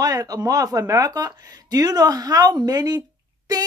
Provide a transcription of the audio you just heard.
Mall of America? Do you know how many things?